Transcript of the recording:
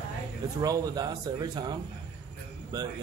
It's a roll of the dice every time, but.